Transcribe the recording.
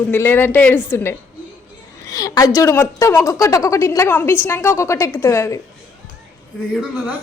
ఉంది, లేదంటే ఏడుస్తుండే. అది చూడు, మొత్తం ఒక్కొక్కటి ఒక్కొక్కటి ఇంట్లోకి పంపించినాక ఒక్కొక్కటి ఎక్కుతుంది అది. ఇది ఏడున్నదా?